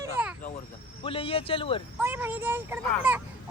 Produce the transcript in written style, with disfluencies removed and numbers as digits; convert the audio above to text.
जा वर जा. बोले ये चल वर. ओय भाई, दे इकडे पकडा.